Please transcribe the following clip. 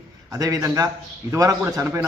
అదేవిధంగా ఇదివరకు కూడా చనిపోయిన.